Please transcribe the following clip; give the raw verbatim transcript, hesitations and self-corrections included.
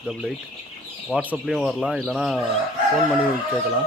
Double eight. வாட்ஸ்அப்லேயும் வரலாம், இல்லைனா phone பண்ணி கேட்கலாம்.